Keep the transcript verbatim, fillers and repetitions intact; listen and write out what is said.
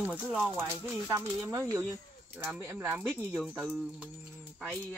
Nhưng mà cứ lo hoài, cứ yên tâm gì em nói, ví dụ như làm em làm biết như vườn từ miền Tây.